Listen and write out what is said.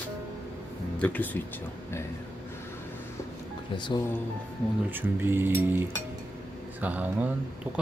느낄 수 있죠. 네. 그래서 오늘 준비 사항은 똑같.